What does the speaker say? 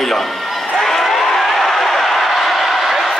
人。